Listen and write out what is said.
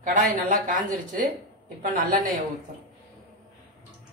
கடாய் நல்லா காஞ்சிருச்சு. இப்போ நல்லெண்ணெயை ஊற்றுறோம்.